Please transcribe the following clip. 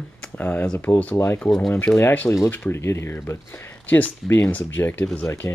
as opposed to Lightcore Hwamchil. He actually looks pretty good here, but just being subjective as I can.